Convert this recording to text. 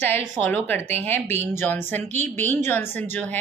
Style follow करते हैं Ben Jonson की। बेन जॉनसन जो है।